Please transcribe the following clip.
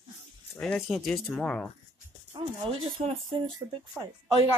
Why you guys can't do this tomorrow? I don't know. We just want to finish the big fight. Oh, you got.